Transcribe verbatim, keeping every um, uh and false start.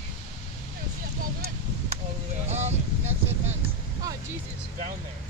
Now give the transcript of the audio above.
See that ball went. All the way down. Um, that's the fence. Oh, Jesus. Down there.